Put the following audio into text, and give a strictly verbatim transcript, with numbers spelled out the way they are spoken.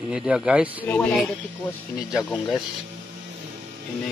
Ini dia guys, ini ini jagung guys. Ini.